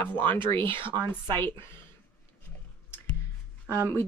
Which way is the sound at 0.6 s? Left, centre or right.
Right.